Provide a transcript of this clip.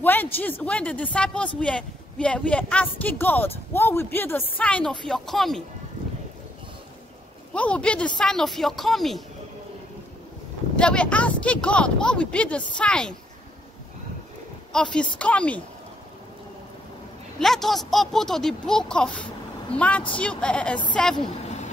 When the disciples were asking God, what will be the sign of your coming? What will be the sign of your coming? They were asking God, what will be the sign of his coming? Let us open to the book of Matthew 7.